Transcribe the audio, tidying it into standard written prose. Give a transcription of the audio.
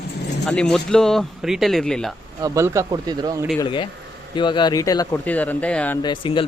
ಅಲ್ಲಿ ಮೊದಲು ರೀಟೇಲ್ ಇರಲಿಲ್ಲ, ಬಲ್ಕಾಗಿ ಕೊಡ್ತಿದ್ರು ಅಂಗಡಿಗಳಿಗೆ. ಇವಾಗ ರೀಟೇಲಾಗಿ ಕೊಡ್ತಿದ್ದಾರಂತೆ, ಅಂದರೆ ಸಿಂಗಲ್.